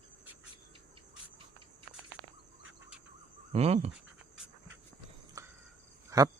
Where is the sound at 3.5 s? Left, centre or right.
Right.